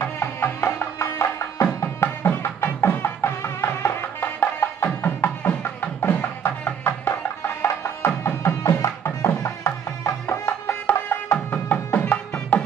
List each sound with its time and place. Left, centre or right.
0.0 s music: left